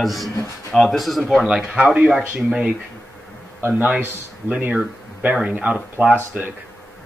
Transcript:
This is important. Like, how do you actually make a nice linear bearing out of plastic?